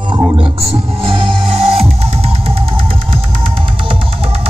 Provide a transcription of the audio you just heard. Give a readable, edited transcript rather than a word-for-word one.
Production.